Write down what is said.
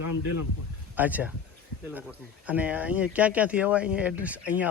ગામ ડેલમકોટ. અચ્છા. ડેલમકોટમાં. અને અહીંયા ક્યાં ક્યાંથી અવાય? અહીંયા એડ્રેસ અહીંયા?